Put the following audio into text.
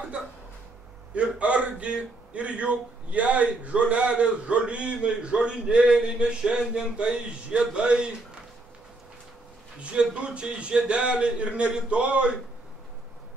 Ir argi, ir juk, jei žolelės, žolynai, žolynėliai ne šiandien, tai žiedai, žiedučiai, žiedeliai ir ne rytoj.